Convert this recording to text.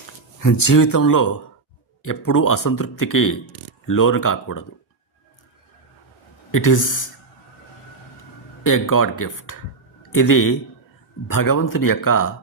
జీవితంలో ఎప్పుడూ అసంతృప్తికి లోను కాకూడదు. It is a God gift. ఇది భగవంతుని యొక్క.